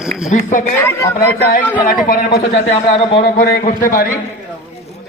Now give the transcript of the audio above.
বিশ্বকে। আমরাও চাই খেলাটি পরের বছর যাতে আমরা আরো বড় করে করতে পারি।